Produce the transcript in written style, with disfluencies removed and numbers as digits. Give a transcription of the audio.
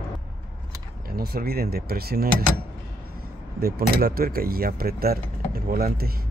Ya no se olviden de presionar, de poner la tuerca y apretar el volante.